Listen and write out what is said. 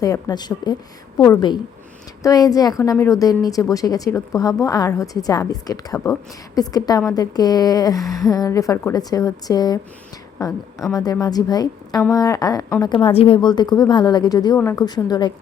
আপনার চোখে পড়বেই। তো এই যে এখন আমি রোদের নিচে বসে গেছি, রোদ পোহাবো আর হচ্ছে চা বিস্কিট খাবো। বিস্কিটটা আমাদেরকে রেফার করেছে হচ্ছে আমাদের মাঝি ভাই। আমার ওনাকে মাঝি ভাই বলতে খুবই ভালো লাগে, যদিও ওনার খুব সুন্দর এক।